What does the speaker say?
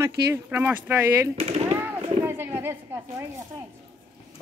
Aqui para mostrar ele. Ah, você faz agradeço, Cássio, aí na frente.